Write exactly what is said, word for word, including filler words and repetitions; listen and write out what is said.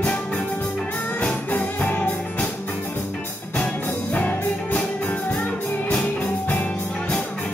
One night stand and everything around me.